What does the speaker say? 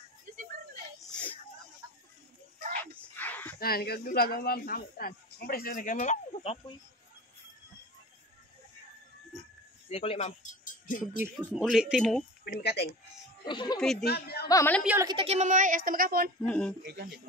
Nan, gagulaga, ma'am. Tama, tan. Ang presyo ni kami, ma'am. Kapoy. Sige, kuli, ma'am. Sige, uli timo. Pwede makating. Pwede. Ma'am, malimpyo la kita kay mama, hasta maghapon.